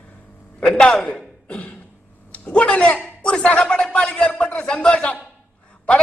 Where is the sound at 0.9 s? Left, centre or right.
Centre.